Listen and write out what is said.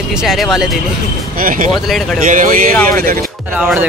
दशहरे वाले दिन बहुत लेट खड़े हो। ये रावण देखो, रावण।